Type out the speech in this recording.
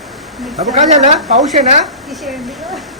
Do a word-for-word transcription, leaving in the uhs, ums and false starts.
बाबू, काय झालं? पाऊस आहे ना? ती शेंडी.